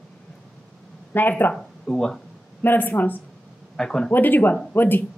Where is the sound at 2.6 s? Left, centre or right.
Left.